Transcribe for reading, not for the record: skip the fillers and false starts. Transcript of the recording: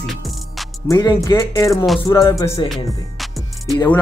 Miren qué hermosura de PC, gente. Y de una